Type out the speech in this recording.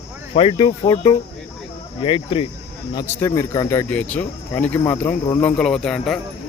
524283. నచ్చితే మీరు కాంటాక్ట్ చేయొచ్చు. పనికి మాత్రం రెండు వంకలు అవుతాయంట.